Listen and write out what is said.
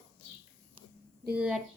เดือด